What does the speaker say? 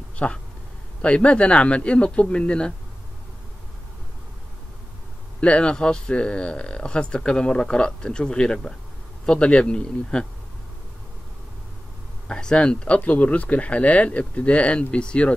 صح. طيب ماذا نعمل؟ إيه المطلوب مننا؟ لا أنا خلاص أخذتك كذا مرة قرأت، نشوف غيرك بقى. اتفضل يا ابني. ها. أحسنت، أطلب الرزق الحلال اقتداء بسيرة.